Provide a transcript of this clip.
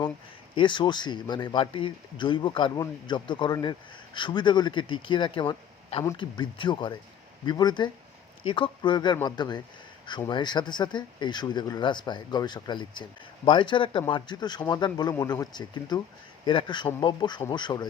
এবং এসওসি মানে মাটির জৈব কার্বন জব্দকরণের সুবিধাগুলিকে টিকিয়ে রাখে, এমনকি বৃদ্ধিও করে। বিপরীতে একক প্রয়োগের মাধ্যমে সময়ের সাথে সাথে এই সুবিধাগুলো হ্রাস পায়, গবেষকরা লিখছেন। বায়োচার একটা মার্জিত সমাধান বলে মনে হচ্ছে, কিন্তু এর একটা সম্ভাব্য সমস্যাও রয়েছে।